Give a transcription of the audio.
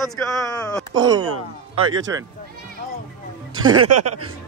Let's go. Boom. All right, your turn.